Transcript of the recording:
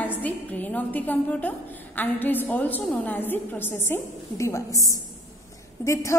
As the brain of the computer, and it is also known as the processing device. The